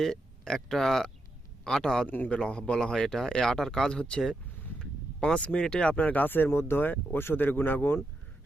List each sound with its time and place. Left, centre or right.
0.0 s speech: centre
2.0 s speech: left
2.3 s speech: centre